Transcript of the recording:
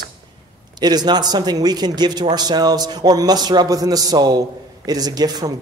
It is not something we can give to ourselves or muster up within the soul. It is a gift from